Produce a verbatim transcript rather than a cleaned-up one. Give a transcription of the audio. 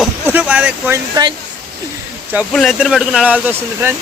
చెప్పులు బాగా ఎక్కువైంది ఫ్రెండ్స్. చెప్పులు నెత్తిన పెట్టుకుని నడవాల్సి వస్తుంది ఫ్రెండ్స్.